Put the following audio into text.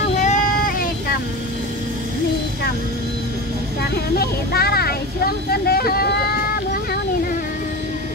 Ơi, căm ꞌnị căm, chắng ꞌhế ꞌmí hên đá lai ꞌsướng ꞌcợn đé hả, ꞌmướng ꞌháu ꞌnị ꞌnớ.